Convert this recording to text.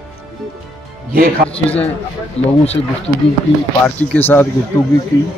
ये चीज़ें लोगों से गुफ्तगू की, पार्टी के साथ गुफ्तगू की।